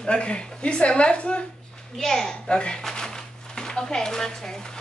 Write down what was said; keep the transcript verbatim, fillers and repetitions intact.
Okay. You said left one? Yeah. Okay. Okay, my turn.